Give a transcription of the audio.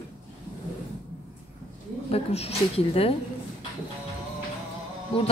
Bakın şu şekilde.